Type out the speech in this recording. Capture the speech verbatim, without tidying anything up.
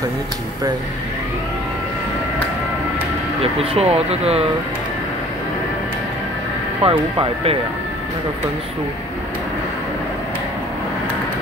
等于几倍？也不错哦，这个快五百倍啊，那个分数。